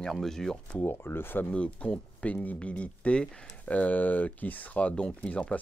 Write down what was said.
Mesure pour le fameux compte pénibilité qui sera donc mis en place.